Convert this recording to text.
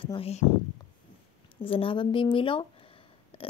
ነው። ይሄ ዝናብ እምቢ የሚለው።